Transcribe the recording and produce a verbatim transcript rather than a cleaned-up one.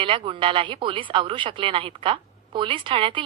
गुंडालाही police आवरू शकले नाहीत का? पोलीस ठाण्यातील.